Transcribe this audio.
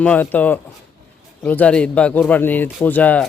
হয়তো রোজার ঈদ বা কোরবানির ঈদ, পূজা।